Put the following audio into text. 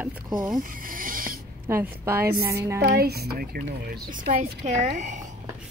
That's cool. That's $5.99. Spice. Make your noise. Spice pear.